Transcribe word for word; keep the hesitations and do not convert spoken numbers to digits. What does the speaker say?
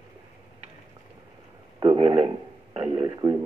Do ngene, ya kuwi.